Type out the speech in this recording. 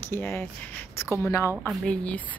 Que é descomunal, amei isso.